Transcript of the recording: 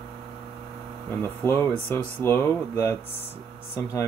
When the flow is so slow that sometimes